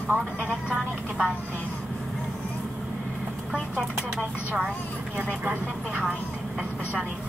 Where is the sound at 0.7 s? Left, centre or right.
Centre.